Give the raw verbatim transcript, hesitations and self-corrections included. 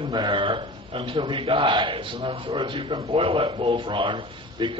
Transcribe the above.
There until he dies. In other words, you can boil that bullfrog because